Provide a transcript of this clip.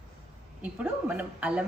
ఇప్పుడు మనం అల్లం